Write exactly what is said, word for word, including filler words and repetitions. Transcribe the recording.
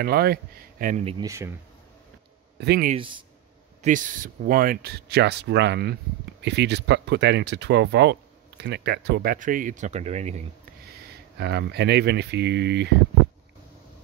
And low, and an ignition. The thing is, this won't just run. If you just put, put that into twelve volt, connect that to a battery, it's not gonna do anything. Um, and even if you